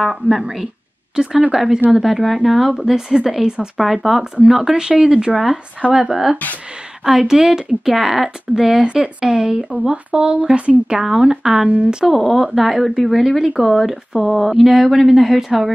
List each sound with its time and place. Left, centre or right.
0.0 s speech: centre
8.8 s speech: centre
12.1 s speech: centre